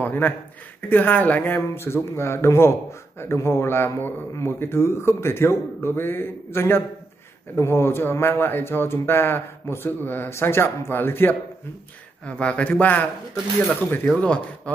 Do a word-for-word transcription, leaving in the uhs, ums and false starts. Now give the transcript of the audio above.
Như này. Cái thứ hai là anh em sử dụng đồng hồ. Đồng hồ là một, một cái thứ không thể thiếu đối với doanh nhân. Đồng hồ cho, mang lại cho chúng ta một sự sang trọng và lịch thiệp. Và cái thứ ba tất nhiên là không thể thiếu rồi, đó.